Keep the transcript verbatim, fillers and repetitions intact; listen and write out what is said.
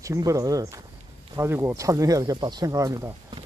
짐벌을 가지고 촬영해야 되겠다 생각합니다.